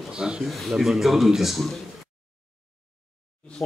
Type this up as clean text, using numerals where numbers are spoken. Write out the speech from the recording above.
Evit kaout un diskoulm.